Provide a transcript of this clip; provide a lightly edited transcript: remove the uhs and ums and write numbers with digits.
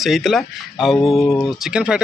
ହେଇଥିଲା। ଆଉ chicken fried.